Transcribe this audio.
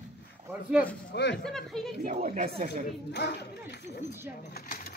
لا هو العساس.